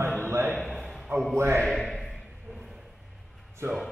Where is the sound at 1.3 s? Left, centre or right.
Right.